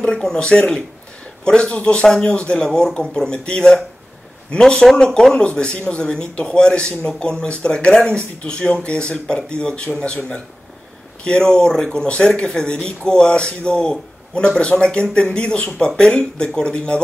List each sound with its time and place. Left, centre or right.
0.0 s speech: centre